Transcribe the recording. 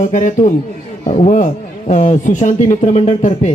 सहकार्यातून व सुशांती मित्रमंडळतर्फे.